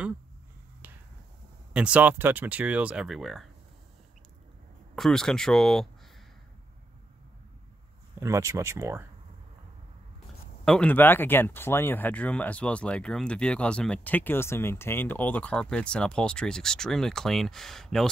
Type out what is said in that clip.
And soft touch materials everywhere. Cruise control, and much, much more. Out in the back, again, plenty of headroom as well as legroom. The vehicle has been meticulously maintained. All the carpets and upholstery is extremely clean. No